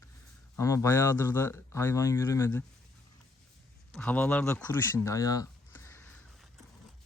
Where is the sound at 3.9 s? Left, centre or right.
Centre.